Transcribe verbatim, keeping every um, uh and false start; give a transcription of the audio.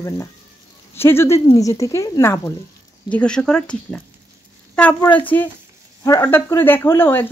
না, সে যদি নিজে থেকে না বলে, জিজ্ঞাসা করা ঠিক না। তারপর আছে হঠাৎ করে দেখা হলো।